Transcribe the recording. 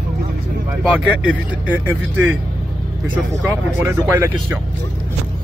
Pakè envite mesye Fourcand pou l konnen de kwa il est question.